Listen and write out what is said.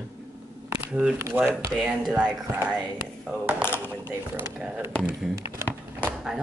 What band did I cry over when they broke up? Mm-hmm. I